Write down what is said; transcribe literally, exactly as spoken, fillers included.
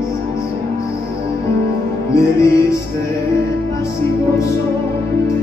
Me diste paz y gozo.